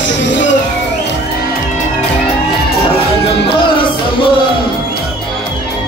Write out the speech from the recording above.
An de Mann ass de Mann.